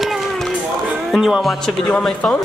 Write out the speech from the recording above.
And you want to watch a video on my phone?